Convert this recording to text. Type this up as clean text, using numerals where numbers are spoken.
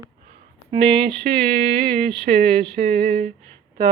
নিশি শেষে।